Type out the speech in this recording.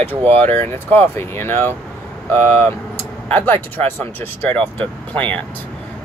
Add your water and it's coffee, you know. I'd like to try some just straight off the plant.